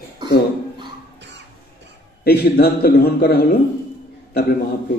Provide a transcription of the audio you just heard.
তো এই সিদ্ধান্ত গ্রহণ করা হলো। তারপরে মহাপ্রভু।